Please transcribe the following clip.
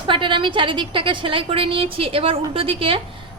পাটের আমি চারিদিকটাকে সেলাই করে নিয়েছি। এবার উল্টো দিকে।